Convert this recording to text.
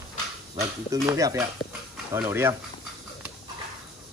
Vâng, cũng tương đối đẹp đấy ạ. Rồi nổ đi em.